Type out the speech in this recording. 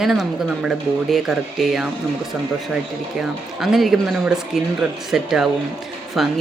അങ്ങനെ നമുക്ക് നമ്മുടെ ബോഡിയെ കറക്റ്റ് ചെയ്യാം, നമുക്ക് സന്തോഷമായിട്ടിരിക്കാം. അങ്ങനെ ഇരിക്കുമ്പോൾ തന്നെ നമ്മുടെ സ്കിൻ സെറ്റാവും, ഭംഗി.